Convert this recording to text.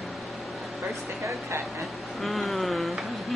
First haircut.